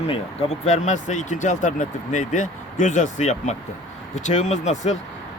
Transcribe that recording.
Kabuk vermezse ikinci alternatif neydi? Göz arası yapmaktı. Bıçağımız nasıl?